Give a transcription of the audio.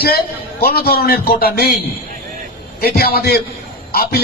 কোন ধরনের কোটা নেই। এটি আমাদের আপিল।